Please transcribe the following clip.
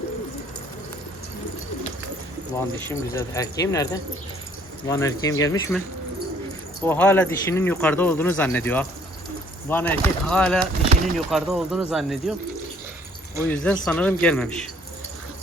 Van dişim güzel. Erkeğim nerede? Van erkeğim gelmiş mi? O hala dişinin yukarıda olduğunu zannediyor ha. Van erkek hala dişinin yukarıda olduğunu zannediyor. O yüzden sanırım gelmemiş.